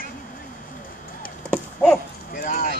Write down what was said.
Good eye.